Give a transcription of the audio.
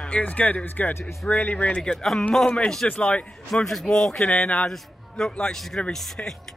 It was good, it was good. It was really, really good. And Mum is just like, Mum's just walking in. I just look like she's going to be sick.